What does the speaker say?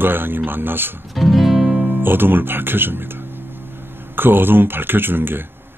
양이 만나서 어둠을 밝혀줍니다. 그 어둠을 밝혀주는 게